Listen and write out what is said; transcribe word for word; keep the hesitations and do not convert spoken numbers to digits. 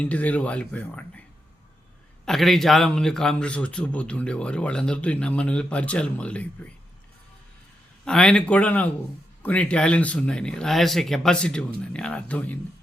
ఇంటి దగ్గర వాలిపోయేవాడిని. అక్కడికి చాలామంది కామ్రేడ్స్ వస్తూ పోతుండేవారు. వాళ్ళందరితో నెమ్మది పరిచయాలు మొదలైపోయాయి. ఆయనకు కూడా నాకు కొన్ని టాలెంట్స్ ఉన్నాయని, రాసే కెపాసిటీ ఉందని అని అర్థమైంది.